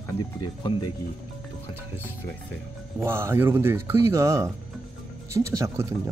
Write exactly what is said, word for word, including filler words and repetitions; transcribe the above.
반딧불이의 번데기 또 관찰하실 수가 있어요. 와, 여러분들 크기가 진짜 작거든요.